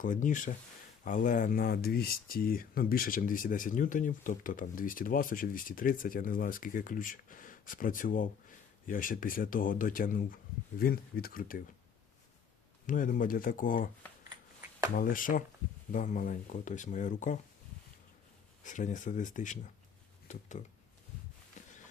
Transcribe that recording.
Складніше, але на 200, ну, більше, ніж 210 ньютонів, тобто там 220 чи 230, я не знаю, скільки ключ спрацював. Я ще після того дотягнув, він відкрутив. Ну, я думаю, для такого малыша, да, маленького, тобто моя рука середньостатистична. Тобто.